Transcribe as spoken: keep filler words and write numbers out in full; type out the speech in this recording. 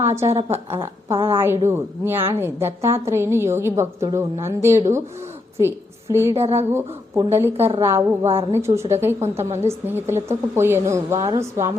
ఆచారపరాయుడు, జ్ఞాని, దత్తాత్రేయుని యోగి భక్తుడు. నందేడు ప్లీడరగు పుండలీకరావు వారిని చూచుటకై కొంతమంది స్నేహితులతో పోయెను. వారు స్వాముల.